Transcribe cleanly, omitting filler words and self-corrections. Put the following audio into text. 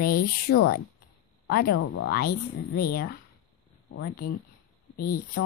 We should. Otherwise, there wouldn't be so.